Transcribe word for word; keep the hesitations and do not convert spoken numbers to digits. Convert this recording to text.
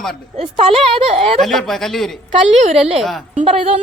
സ്ഥലം ഏത് ഏത്? കല്ലിയൂർ, കല്ലിയൂര്. കല്ലിയൂരല്ലേ? നമ്പർ ഇതൊന്ന്.